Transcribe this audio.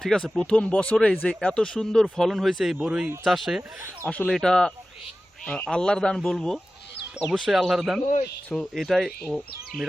ঠিক আছে, প্রথম বছরেই যে এত সুন্দর ফলন হয়েছে এই বরই চাষে, আসলে এটা আল্লাহর দান বলবো, অবশ্যই আল্লাহর দান। তো এটাই ও।